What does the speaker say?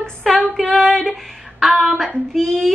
So good. The